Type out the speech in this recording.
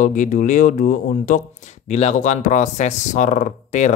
dulu untuk dilakukan proses sortir.